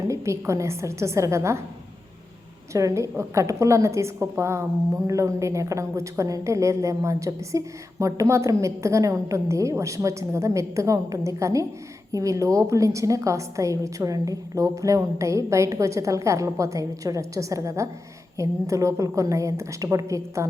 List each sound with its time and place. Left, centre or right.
0.1 s a woman's voice: right
2.7 s a woman's voice: right